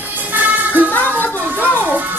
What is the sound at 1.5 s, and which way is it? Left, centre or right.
Music, right.